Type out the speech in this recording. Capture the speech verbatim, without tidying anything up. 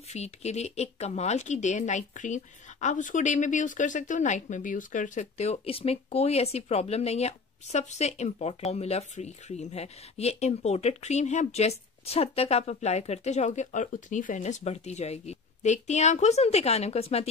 Feet के लिए एक कमाल की day and night cream. आप उसको डे में भी यूज कर सकते हो, नाइट में भी यूज कर सकते हो, इसमें कोई ऐसी प्रॉब्लम नहीं है। सबसे important formula free cream है, ये इम्पोर्टेड क्रीम है। अब जिस हद तक आप अप्लाई करते जाओगे और उतनी फेयरनेस बढ़ती जाएगी। देखती हैं आंखों, सुनते कानों को।